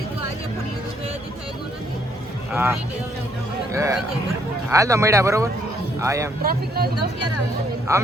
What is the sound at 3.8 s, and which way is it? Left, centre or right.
Speech, centre.